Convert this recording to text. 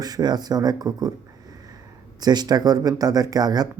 অবশ্যই আছে অনেক কুকুর, চেষ্টা করবেন তাদেরকে আঘাত।